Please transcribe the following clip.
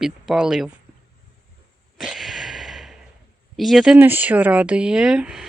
підпалив. Єдине, що радує,